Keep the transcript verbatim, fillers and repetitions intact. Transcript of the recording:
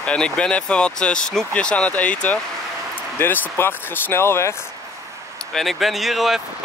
En ik ben even wat snoepjes aan het eten. Dit is de prachtige snelweg. En ik ben hier heel even.